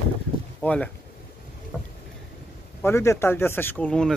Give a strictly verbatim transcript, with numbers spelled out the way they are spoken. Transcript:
Olha, olha o detalhe dessas colunas.